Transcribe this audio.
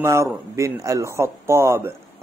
Umar bin Al-Khattab.